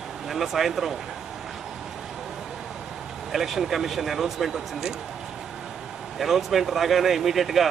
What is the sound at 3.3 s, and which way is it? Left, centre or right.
Speech, centre.